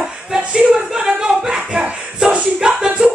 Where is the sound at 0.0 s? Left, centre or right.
Centre.